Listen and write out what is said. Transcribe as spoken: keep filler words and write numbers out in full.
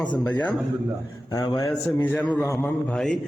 আছেন ভাইজান? আলহামদুলিল্লাহ। আহ, ভাই আছে মিজানুর রহমান ভাই।